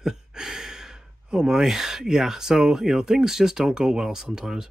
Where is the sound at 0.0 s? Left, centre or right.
Centre.